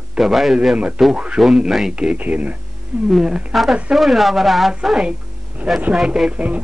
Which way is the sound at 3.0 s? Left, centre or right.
Centre.